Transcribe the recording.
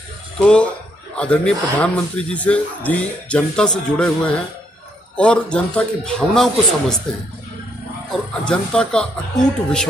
तो आदरणीय प्रधानमंत्री जी जनता से जुड़े हुए हैं और जनता की भावनाओं को समझते हैं और जनता का अटूट विश्वास।